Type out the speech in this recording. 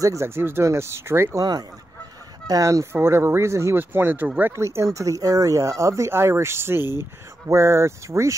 Zigzags. He was doing a straight line. And for whatever reason, he was pointed directly into the area of the Irish Sea where three